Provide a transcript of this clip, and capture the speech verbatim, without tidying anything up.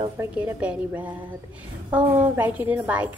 Don't forget a belly rub. Oh, ride your little bike.